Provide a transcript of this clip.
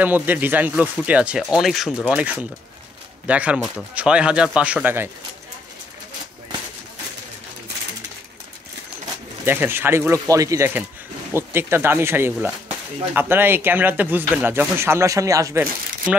মধ্যে ডিজাইনগুলো ফুটে আছে, অনেক সুন্দর, অনেক সুন্দর দেখার মতো। 6500 টাকায়। দেখেন শাড়িগুলো কোয়ালিটি দেখেন, প্রত্যেকটা দামি শাড়ি এগুলা। আপনারা এই ক্যামেরাতে বুঝবেন না, যখন সামনাসামনি আসবেন।